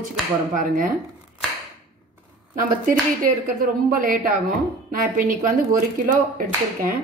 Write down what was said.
வச்சுக்க போகிறோம் பாருங்கள். நம்ம திருவிட்டு இருக்கிறது ரொம்ப லேட் ஆகும். நான் இப்போ இன்றைக்கி வந்து 1 கிலோ எடுத்திருக்கேன்.